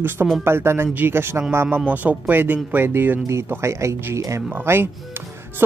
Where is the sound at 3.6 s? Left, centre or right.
Right.